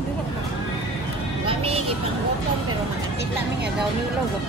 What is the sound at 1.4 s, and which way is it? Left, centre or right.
Vehicle, centre.